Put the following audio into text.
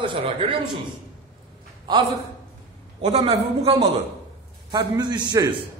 Arkadaşlar bak, görüyor musunuz? Artık oda mefhumu kalmadı. Hepimiz iç içeyiz.